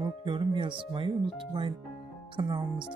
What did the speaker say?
Olup yorum yazmayı unutmayın. Kanalımızda.